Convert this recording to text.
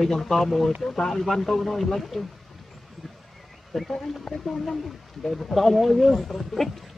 ខ្ញុំតមកតាអីវ៉ាន់ទៅនោះអីឡិចទៅតមកយើង។